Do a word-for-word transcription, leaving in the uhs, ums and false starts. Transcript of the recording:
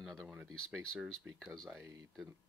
Another one of these spacers because I didn't